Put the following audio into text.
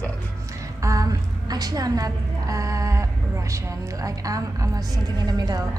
Actually, I'm not Russian. Like I'm something in the middle.